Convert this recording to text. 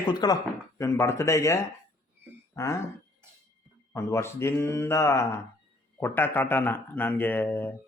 ಕೂತ್ಕೊಳ್ಳೋ. ಇವನ್ ಬರ್ತ್ಡೇಗೆ ಒಂದು ವರ್ಷದಿಂದ ಕೊಟ್ಟ ಕಾಟನ ನನಗೆ.